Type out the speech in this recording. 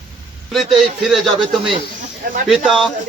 ধুলিতেই ফিরে যাবে তুমি। পিতা।